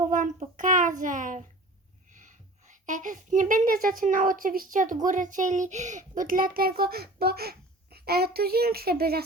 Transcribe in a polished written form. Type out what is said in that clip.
Wam pokażę. Nie będę zaczynał oczywiście od góry, czyli bo dlatego, bo tu większe by.